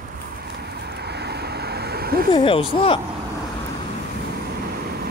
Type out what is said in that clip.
What the hell's that?